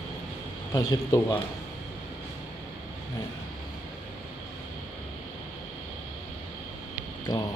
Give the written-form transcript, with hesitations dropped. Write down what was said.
ผ้าเช็ดตัว ก็